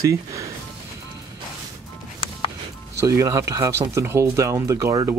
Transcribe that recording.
See? So you're gonna have to have something hold down the guard.